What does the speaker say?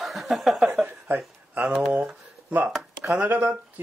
はい。まあ金型って。